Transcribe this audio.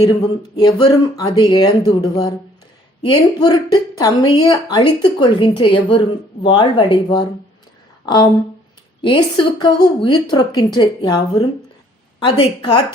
விரும்பும் எவரும் அதை இழந்து விடுவார். என் பொருட்டு தம்மையே அழித்துக் கொள்கின்ற எவரும் வாழ்வடைவார். ஆம், இயேசுவுக்காக உயிர் துறக்கின்ற யாவரும் அதை காத்து.